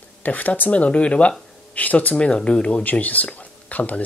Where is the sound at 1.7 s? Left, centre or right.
Left.